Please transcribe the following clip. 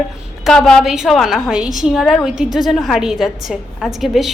কাবাব এইসব আনা হয়। এই সিঙ্গারার ঐতিহ্য যেন হারিয়ে যাচ্ছে। আজকে বেশ।